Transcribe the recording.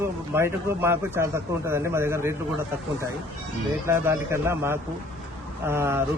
బయటకు మాకు చాలా తక్కువ ఉంటుందండి. మా దగ్గర రేట్లు కూడా తక్కువ ఉంటాయి. రేట్ల దానికన్నా మాకు.